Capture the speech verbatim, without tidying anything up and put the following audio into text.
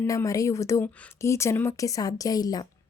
ಮರೆಯುವುದು ಈ ಜನುಮಕ್ಕೆ ಸಾಧ್ಯ ಇಲ್ಲ.